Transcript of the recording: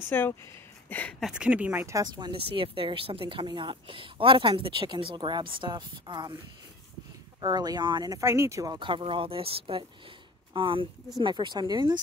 So that's going to be my test one to see if there's something coming up. A lot of times the chickens will grab stuff early on, and if I need to, I'll cover all this, but this is my first time doing this.